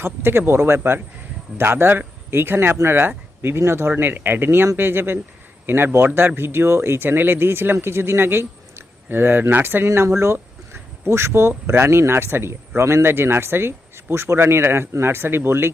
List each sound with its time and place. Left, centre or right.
0.0 s speech: right